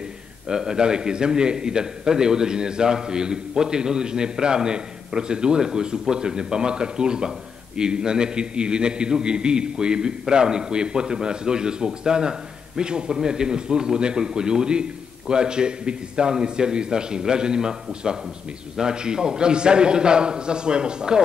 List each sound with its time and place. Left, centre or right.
0.5 s a man's voice: centre